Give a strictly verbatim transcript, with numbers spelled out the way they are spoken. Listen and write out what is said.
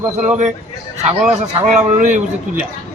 গাছের লগে ছাগল আছে, ছাগল আবার লইয়ে বসে তুলিয়া।